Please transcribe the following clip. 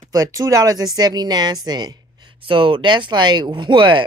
for $2.79. So that's like, what,